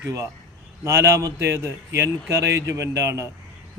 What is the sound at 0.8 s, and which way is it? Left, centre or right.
A man's voice, right.